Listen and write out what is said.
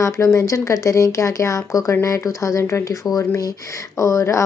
आप लोग मेंशन करते रहें क्या क्या आपको करना है 2024 में। और।